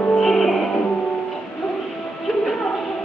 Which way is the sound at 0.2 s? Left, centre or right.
Centre.